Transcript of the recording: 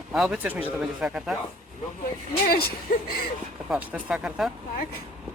A obiecujesz mi, że to będzie twoja karta? Nie wiem. To patrz, to jest twoja karta? Tak.